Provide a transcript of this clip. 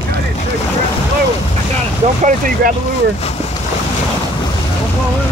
Cut it till you grab the lure. I got it. Don't cut it till you grab the lure.